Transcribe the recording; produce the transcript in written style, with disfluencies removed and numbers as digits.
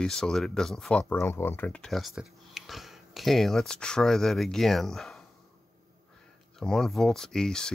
So that it doesn't flop around while I'm trying to test it. Okay, let's try that again. So I'm on volts AC.